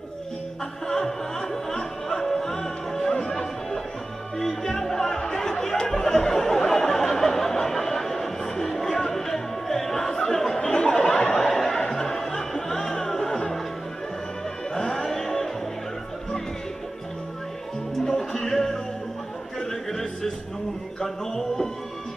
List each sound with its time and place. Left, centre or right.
0.8 s music: centre
4.4 s chatter: centre
11.3 s a sound: centre
11.9 s music: centre
14.7 s music: centre
18.0 s music: left
18.4 s music: centre